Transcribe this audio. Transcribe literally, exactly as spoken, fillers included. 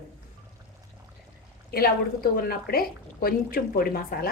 ఇలా ఉడుకుతూ ఉన్నప్పుడే కొంచెం పొడి మసాలా.